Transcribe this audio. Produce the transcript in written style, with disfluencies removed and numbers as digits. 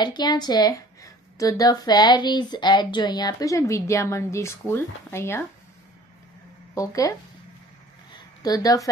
ક્યાં છે? તો the fair is at, જો અહીંયા આપ્યું છે ને વિદ્યા મંદિર સ્કૂલ અહીંયા, ઓકે. તો ધ